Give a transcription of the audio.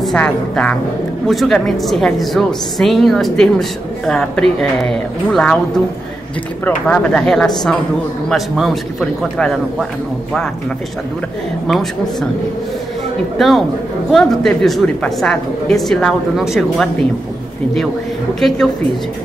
Passado, tá? O julgamento se realizou sem nós termos um laudo de que provava da relação de umas mãos que foram encontradas no quarto, na fechadura, mãos com sangue. Então, quando teve o júri passado, esse laudo não chegou a tempo, entendeu? O que que eu fiz?